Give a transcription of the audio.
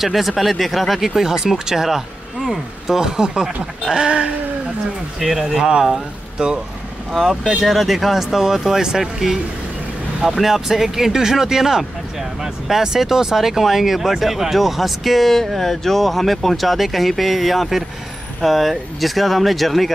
चढ़ने से पहले देख रहा था कि कोई हंसमुख चेहरा, तो चेहरा। हाँ, तो आपका चेहरा देखा हंसता हुआ, तो I said कि अपने आप से एक इंट्यूशन होती है ना। अच्छा, पैसे तो सारे कमाएंगे, बट जो हंस के जो हमें पहुंचा दे कहीं पे या फिर जिसके साथ हमने जर्नी।